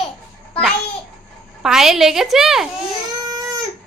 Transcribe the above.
পায়ে লেগেছে?